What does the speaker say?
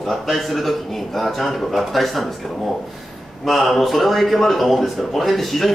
合体するときにガチャンってこう合体したんですけども、まあそれの影響もあると思うんですけど、この辺って非常に。